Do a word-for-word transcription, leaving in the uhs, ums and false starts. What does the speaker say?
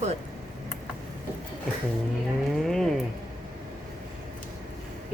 เปิด อื้อหือ